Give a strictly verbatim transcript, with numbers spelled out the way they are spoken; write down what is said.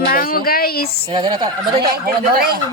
Mango guys. Gana gana ka. Abatay ka. Hawan ta.